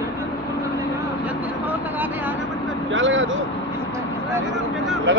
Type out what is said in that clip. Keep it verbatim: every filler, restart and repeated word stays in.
क्या लगा दूं?